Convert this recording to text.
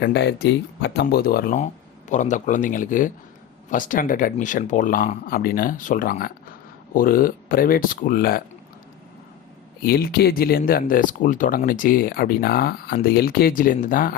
2019 வரலும் பிறந்த குழந்தைங்களுக்கு first standard admission போடலாம் அப்படின்னு சொல்கிறாங்க. ஒரு ப்ரைவேட் ஸ்கூலில் எல்கேஜிலேருந்து அந்த ஸ்கூல் தொடங்குனுச்சு அப்படின்னா அந்த எல்கேஜிலேருந்து தான்.